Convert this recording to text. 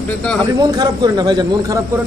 আপনি মন খারাপ করেন না ভাইজান, মন খারাপ করেন।